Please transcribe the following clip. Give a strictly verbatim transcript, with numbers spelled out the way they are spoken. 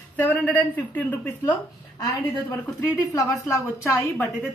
Seven hundred and fifteen rupees లో. And ఇది మనకు three D flowers లాగా వచ్చాయి, బట్ అయితే.